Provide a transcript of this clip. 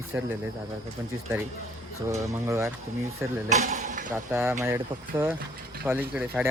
विसरलेले आहेत. आता आता 25 तारीख, सो मंगळवार, तुम्ही विसरलेले आहे. तर आता माझ्याकडे फक्त कॉलेजकडे साडे.